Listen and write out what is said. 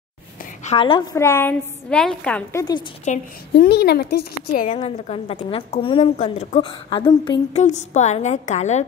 Hello friends, welcome to Trichy kitchen. இன்றைக்கி நம்ம Trichy kitchen எங்கே வந்திருக்கோம்னு பார்த்தீங்கன்னா குமுதம்க்கு வந்திருக்கோம். அதுவும் பிரிங்கிள்ஸ் பாருங்கள், கலர்.